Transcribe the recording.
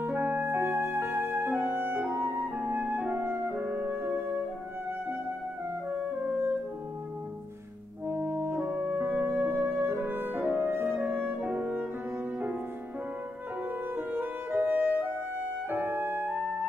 (no speech)